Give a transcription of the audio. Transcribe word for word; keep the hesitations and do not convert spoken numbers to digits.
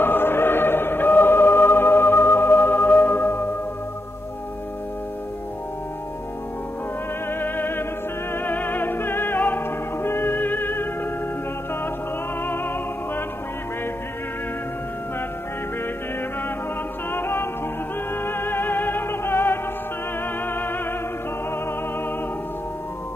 Then said they unto him, What art thou, that we may give, that we may give an answer unto them that sent us?